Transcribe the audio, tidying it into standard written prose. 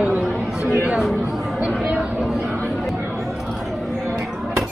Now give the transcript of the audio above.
신기한.